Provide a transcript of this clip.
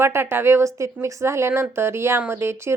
बटाटा व्यवस्थित मिक्स झाल्यानंतर यामध्ये.